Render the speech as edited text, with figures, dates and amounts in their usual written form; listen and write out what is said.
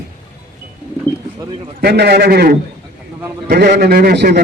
ಧನ್ಯವಾದಗಳು. ಧ್ವಜವನ್ನು ನಿರ್ವಹಿಸಿದ.